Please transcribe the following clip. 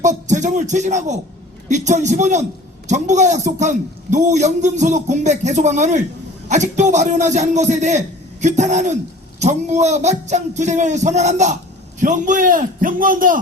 법 제정을 추진하고 2015년 정부가 약속한 노후연금소득 공백 해소 방안을 아직도 마련하지 않은 것에 대해 규탄하는 정부와 맞짱 투쟁을 선언한다. 정부에 경고한다.